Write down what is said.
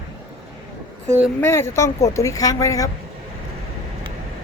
คือแม่จะต้องกดตัวนี้ค้างไว้นะครับ